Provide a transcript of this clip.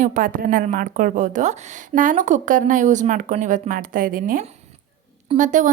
ನೀವು ಪಾತ್ರೆನಲ್ಲಿ ಮಾಡ್ಕೊಳ್ಬೋದು. ನಾನು ಕುಕ್ಕರ್ನ ಯೂಸ್ ಮಾಡ್ಕೊಂಡು ಇವತ್ತು ಮಾಡ್ತಾಯಿದ್ದೀನಿ. ಮತ್ತು.